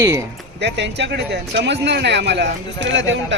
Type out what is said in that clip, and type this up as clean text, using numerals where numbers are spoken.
द्या त्यांच्याकडे द्या, समजणार नाही आम्हाला, दुसऱ्याला देऊन टाक.